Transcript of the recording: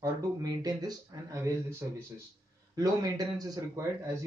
or to maintain this and avail these services. Low maintenance is required, as